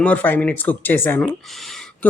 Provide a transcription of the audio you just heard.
More 5 minutes cook చేశాను.